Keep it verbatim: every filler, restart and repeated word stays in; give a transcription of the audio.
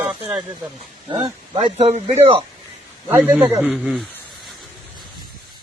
হ্যাঁ ভাই, ছবি ভিডিও লাইভে দেখেন। হুম হুম।